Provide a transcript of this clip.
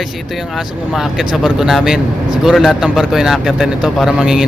Guys, ito yung asong umaakyat sa barko namin. Siguro lahat ng barko inaakyatan ito para mangingin.